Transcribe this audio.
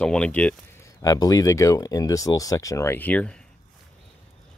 I want to get, I believe they go in this little section right here.